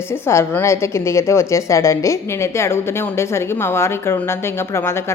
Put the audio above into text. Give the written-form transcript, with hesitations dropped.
సర్రున అయితే కిందికి అయితే వచ్చేసాడండి. నేనైతే అడుగుతూనే ఉండేసరికి మా వారు ఇక్కడ ఉన్నంత ఇంకా ప్రమాదకరం.